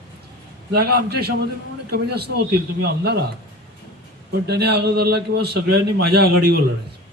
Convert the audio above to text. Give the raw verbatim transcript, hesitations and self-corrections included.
जागा आमच्या क्षमतेप्रमाणे कमी जास्त होतील, तुम्ही आमदार आहात. पण त्यांनी आग्रह धरला की बा सगळ्यांनी माझ्या आघाडीवर लढायचं.